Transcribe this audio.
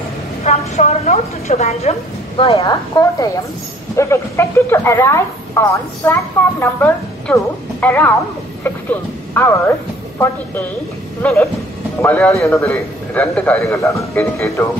From Shoranur to Trivandrum via Kottayam is expected to arrive on platform number 2 around 16 hours 48 minutes. Malayali എന്ന നിലയിൽ രണ്ട് കാര്യങ്ങളിലാണ് എനിക്ക് ഏറ്റവും